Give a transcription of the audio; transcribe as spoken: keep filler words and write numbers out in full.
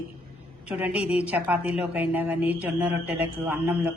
చూడండి, ఇది చపాతీలోకైనా కానీ జొన్న రొట్టెలకు, అన్నంలో.